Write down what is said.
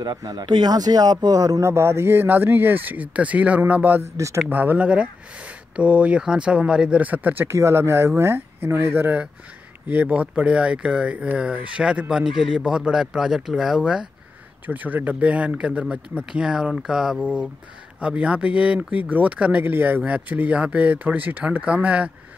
तो यहाँ से आप हारूनाबाद, ये नाज़रीन ये तहसील हारूनाबाद डिस्ट्रिक्ट बहावलनगर है। तो ये खान साहब हमारे इधर 70 चक्की वाला में आए हुए हैं। इन्होंने इधर ये बहुत बड़ा एक शहद पानी के लिए बहुत बड़ा एक प्रोजेक्ट लगाया हुआ है। छोटे छोटे डब्बे हैं, इनके अंदर मक्खियाँ हैं और उनका वो अब यहाँ पे ये इनकी ग्रोथ करने के लिए आए हुए हैं। एक्चुअली यहाँ पे थोड़ी सी ठंड कम है।